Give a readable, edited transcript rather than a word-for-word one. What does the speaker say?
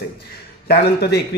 त्यानंतर जे 21.